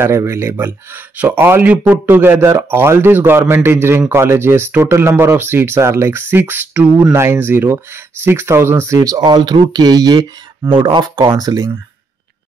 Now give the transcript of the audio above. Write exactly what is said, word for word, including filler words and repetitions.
Are available. So all you put together all these government engineering colleges, total number of seats are like six two nine zero, six thousand seats, all through K E A mode of counseling.